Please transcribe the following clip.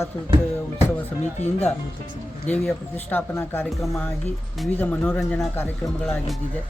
ಉತ್ಸವ ಸಮಿತಿಯಿಂದ ದೇವಿಯ ಪ್ರತಿಷ್ಠಾಪನಾ ಕಾರ್ಯಕ್ರಮ ಆಗಿ ವಿವಿಧ ಮನೋರಂಜನಾ ಕಾರ್ಯಕ್ರಮಗಳಾಗಿದ್ದಿದೆ.